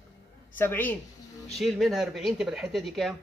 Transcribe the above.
70. شيل منها 40 تبقى الحتة دي كام؟